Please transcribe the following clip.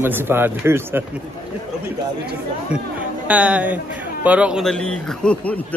Si Father. Hi! Parang ako naligo.